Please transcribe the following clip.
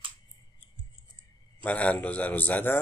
من اندازه رو زدم.